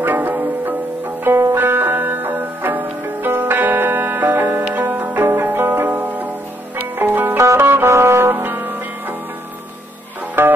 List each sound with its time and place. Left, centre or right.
0.0 s music: right
1.2 s music: right
5.2 s zither: right
7.0 s music: right
7.3 s music: right
7.9 s brass instrument: right
8.3 s music: right
10.4 s music: right